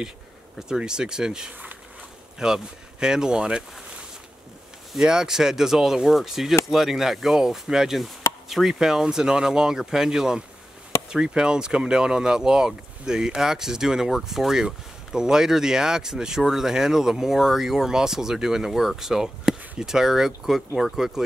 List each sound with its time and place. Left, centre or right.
0.6 s speech: centre
5.0 s speech: centre